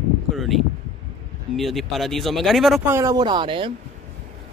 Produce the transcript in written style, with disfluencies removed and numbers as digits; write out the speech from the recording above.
Quello lì. Il nido di paradiso. Magari verrò qua a lavorare.